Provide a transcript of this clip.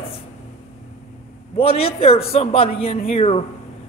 What if there's somebody in here